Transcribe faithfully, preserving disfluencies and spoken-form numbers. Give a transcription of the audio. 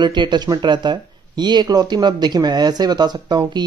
Attachment रहता है। ये इकलौती, मतलब देखिए मैं ऐसे ही बता सकता हूँ कि।